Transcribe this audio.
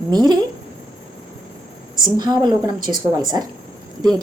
మీరే సింహావలోకనం చేసుకోవాలి సార్. దీనికి.